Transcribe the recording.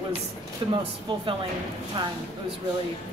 Was the most fulfilling time. It was really